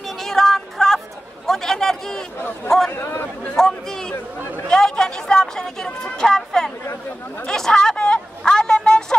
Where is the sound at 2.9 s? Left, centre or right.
Left.